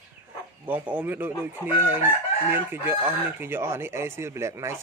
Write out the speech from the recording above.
បងប្អូនវាដូចគ្នាហើយមានគេយកអស់មានគេយកអស់អានេះ Asil Black Night។